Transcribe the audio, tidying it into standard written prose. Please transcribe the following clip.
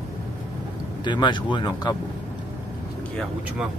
Não tem mais ruas não, acabou. Aqui é a última rua.